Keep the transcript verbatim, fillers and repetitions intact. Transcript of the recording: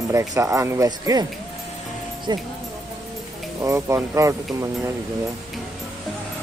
Pemeriksaan U S G sih. Oh, kontrol tuh temennya juga ya.